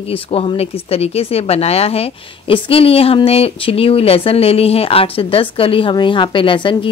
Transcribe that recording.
कि इसको हमने किस तरीके से बनाया है। इसके लिए हमने छिली हुई लहसुन ले ली है, 8 से 10 कली हमें यहाँ पे लहसुन की।